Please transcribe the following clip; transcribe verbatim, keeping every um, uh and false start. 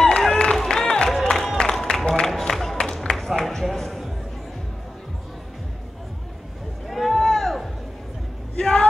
Planche, side chest. Yeah!